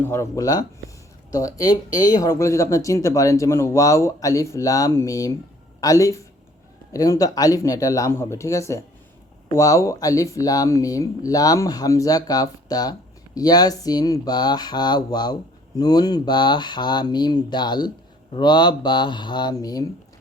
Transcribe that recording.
হরফগুলা। তো এই হরফগুলো যদি আপনারা চিনতে পারেন, যেমন ওয়াও, আলিফ, লাম, মিম, আলিফ, এটা কিন্তু আলিফ না, এটা লাম হবে, ঠিক আছে। ওয়াও, আলিফ, লাম, মিম, লাম, হামজা, কাফ, তা, ইয়া, সিন, বা, হা, ওয়াও, নুন, বা, হা, মিম, দাল, র, বা, হা, মিম।